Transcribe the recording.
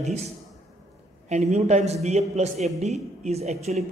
This, and mu times BF plus FD is actually.